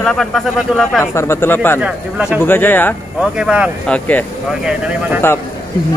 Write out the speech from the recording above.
8, Pasar Batu 8. Pasar Batu 8. Sibuga Jaya. Oke, Bang. Oke. Oke, terima kasih. Mantap.